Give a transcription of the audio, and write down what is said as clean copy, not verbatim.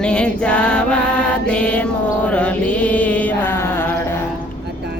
ને જાવા દે મોરલી વાળા.